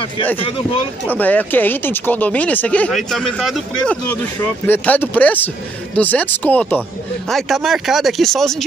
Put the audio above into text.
Aqui é a do rolo, pô. Não, mas é o que? É item de condomínio isso aqui? Aí tá metade do preço do shopping. Metade do preço? 200 conto, ó. Ai, tá marcado aqui só os